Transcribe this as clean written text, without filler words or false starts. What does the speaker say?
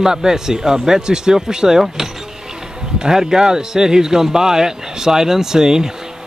About Betsy. Betsy's still for sale. I had a guy that said he was going to buy it sight unseen.